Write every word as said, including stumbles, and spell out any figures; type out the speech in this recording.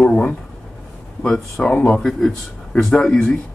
One. Let's unlock it. It's, it's that easy.